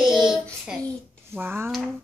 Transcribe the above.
Wow.